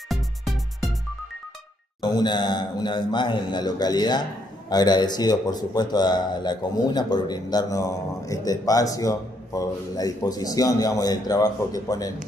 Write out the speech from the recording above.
Una vez más en la localidad, agradecidos por supuesto a la comuna por brindarnos este espacio, por la disposición, digamos, y el trabajo que ponen.